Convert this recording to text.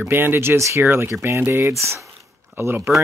Bandages here, like your Band-Aids, a little burn.